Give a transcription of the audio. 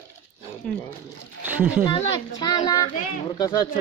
मोर कसा अच्छा।